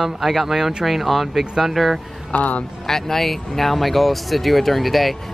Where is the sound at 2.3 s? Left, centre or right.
Left.